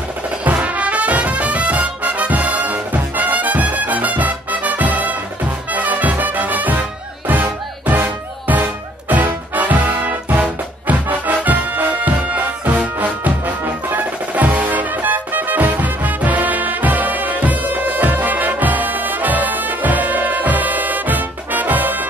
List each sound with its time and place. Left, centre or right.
0.6 s music: right